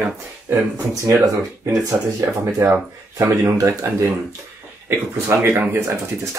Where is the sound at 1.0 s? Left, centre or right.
Right.